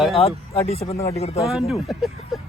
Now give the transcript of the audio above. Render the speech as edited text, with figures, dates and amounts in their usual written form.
ആ ടീഷർട്ട് ഒന്ന് കാട്ടി കൊടുത്താ.